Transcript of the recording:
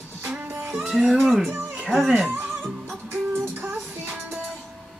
Dude, Kevin.